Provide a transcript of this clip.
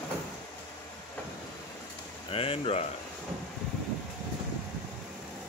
And dry.